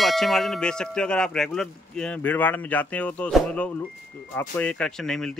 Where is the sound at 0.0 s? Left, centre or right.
Centre.